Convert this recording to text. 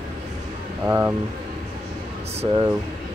So.